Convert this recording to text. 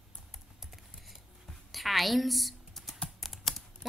Times.